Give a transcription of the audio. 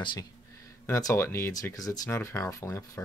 And that's all it needs because it's not a powerful amplifier.